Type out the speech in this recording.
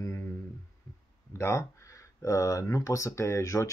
Da? Nu poți să te joci.